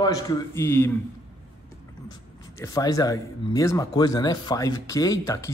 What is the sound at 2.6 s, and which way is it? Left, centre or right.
Speech, centre.